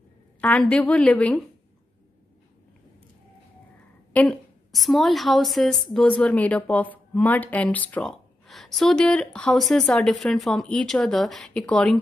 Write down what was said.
And they were living in small houses, those were made up of mud and straw. So their houses are different from each other according